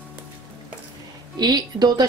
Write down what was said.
I 2